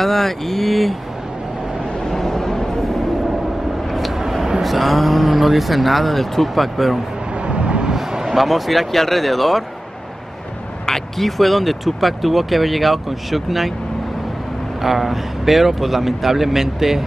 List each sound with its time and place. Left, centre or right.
0.0 s speech: centre
2.0 s vehicle: centre
4.2 s a sound: centre
4.6 s speech: centre
7.4 s vehicle: right
7.9 s speech: centre
10.9 s speech: centre
14.8 s speech: centre